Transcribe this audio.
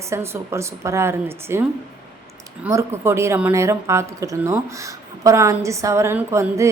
Super சூப்பராக இருந்துச்சு. முறுக்கு கொடி ரொம்ப நேரம் பார்த்துக்கிட்டு இருந்தோம். அப்புறம் 5 சவரனுக்கு வந்து.